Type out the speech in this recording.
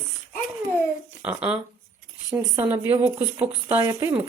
Evet. Aa. Şimdi sana bir hokus pokus daha yapayım mı?